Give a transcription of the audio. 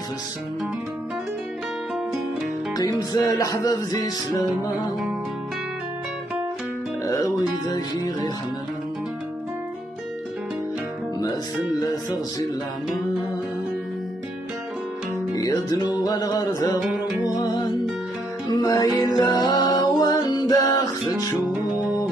Ifassen. Qqimet a leḥbab di sslama, a widak i ɣ-iḥemmlen. Ma tella teɣzi n leɛmer, ad nuɣal ɣer da ɣur-wen, ma yella wanda ɣ-teččum.